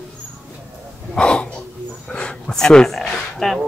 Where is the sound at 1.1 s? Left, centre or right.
Centre.